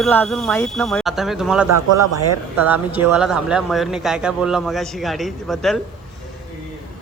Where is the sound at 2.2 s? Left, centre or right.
Right.